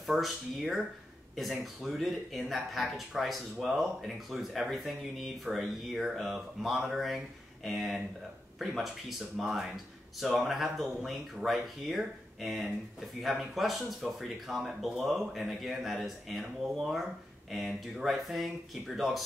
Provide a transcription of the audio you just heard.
First year is included in that package price as well. It includes everything you need for a year of monitoring and pretty much peace of mind. So I'm gonna have the link right here, and if you have any questions, feel free to comment below. And again, that is AnimAlarm, and do the right thing, keep your dog